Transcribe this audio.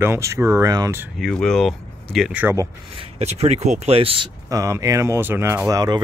Don't screw around, you will get in trouble. It's a pretty cool place. Animals are not allowed over.